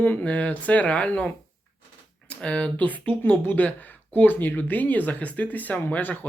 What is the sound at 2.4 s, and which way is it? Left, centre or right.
Speech, left.